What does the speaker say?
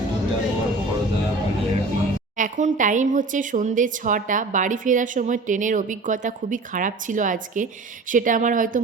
টিটাগড়, খড়দা, পানিহাটি। এখন টাইম হচ্ছে সন্ধে 6টা। বাড়ি ফেরার সময় ট্রেনের অভিজ্ঞতা খুবই খারাপ ছিল আজকে, সেটা আমার হয়তো।